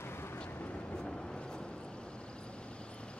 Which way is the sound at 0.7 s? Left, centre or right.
Left.